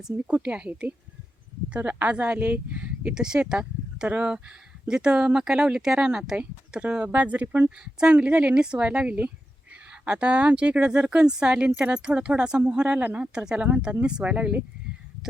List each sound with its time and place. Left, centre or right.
0.3 s speech: right
3.2 s speech: centre